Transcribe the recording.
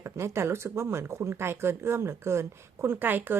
แบบนี้แต่รู้สึกว่าเหมือนคุณไกลเกินเอื้อมเหลือเกิน คุณไกลเกิน